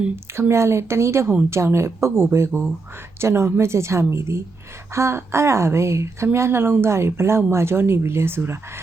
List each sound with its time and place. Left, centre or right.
0.3 s a woman's voice: right